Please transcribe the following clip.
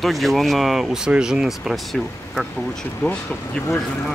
В итоге он у своей жены спросил, как получить доступ. Его жена.